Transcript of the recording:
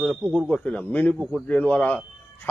পুকুর করছিলাম, মিনি পুকুর, যে ওরা।